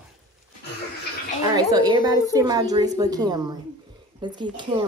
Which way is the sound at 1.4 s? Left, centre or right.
Centre.